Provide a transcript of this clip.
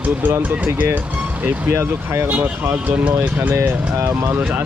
দূর দূরান্ত থেকে এই পেঁয়াজু খাওয়ার জন্য এখানে মানুষ।